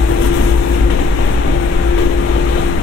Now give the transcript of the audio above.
(no speech)